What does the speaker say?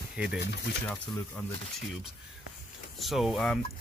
Hidden, which you have to look under the tubes. So